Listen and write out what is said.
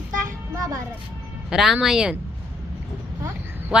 Mahabharat. Ramayana. हा?